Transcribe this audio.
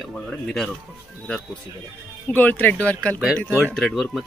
ಒಳಗಡೆ mirror ಕೂರಿಸಿದ್ದಾರೆ. Gold thread work ಅಲ್ಲಿ. Gold thread work. ಮತ್ತೆ.